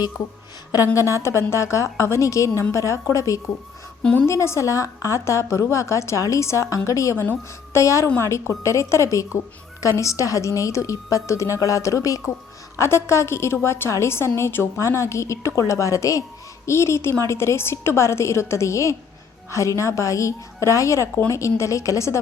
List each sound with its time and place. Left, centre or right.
0.9 s a woman's voice: left
4.0 s a woman's voice: centre
4.3 s a woman's voice: left
12.7 s a woman's voice: left
16.6 s a woman's voice: left